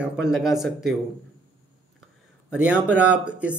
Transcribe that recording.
यहाँ पर लगा सकते हो। और यहाँ पर आप इस